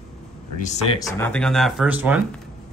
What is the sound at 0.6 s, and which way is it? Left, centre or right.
Speech, centre.